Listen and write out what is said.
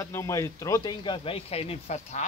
Nochmal dran denken, welch einen fatalen